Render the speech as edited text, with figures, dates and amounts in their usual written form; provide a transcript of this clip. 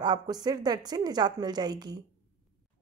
आपको सिर दर्द से निजात मिल जाएगी।